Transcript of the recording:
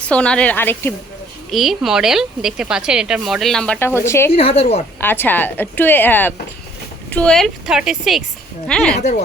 সোনারের আরেকটি মডেল দেখতে পাচ্ছেন, এটার মডেল নাম্বারটা হচ্ছে 3000 ওয়াট। আচ্ছা, 1236। হ্যাঁ। 3000।